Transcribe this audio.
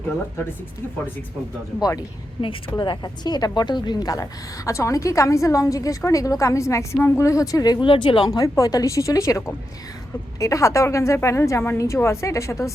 Colour 36 থেকে 46 পর্যন্ত দেওয়া যাবে। বডি। নেক্সটগুলো দেখাচ্ছি, এটা bottle green colour. আচ্ছা, অনেকেই কামিজের লং জিজ্ঞেস করেন, এগুলো কামিজ ম্যাক্সিমামগুলোই হচ্ছে রেগুলার যে লং হয় 45-46 এরকম। এটা হাতে অর্গানজার প্যানেল, জামার নিচেও আছে, এটার সাথেও।